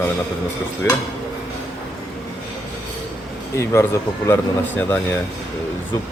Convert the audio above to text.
Ale na pewno skosztuję. I bardzo popularna na śniadanie.